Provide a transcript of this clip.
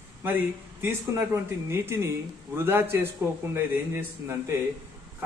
మరి తీసుకున్నటువంటి నీటిని వృధా చేసుకోకుండా ఇది ఏం చేస్తుందంటే